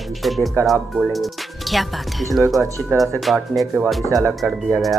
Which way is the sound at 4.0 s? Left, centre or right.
Right.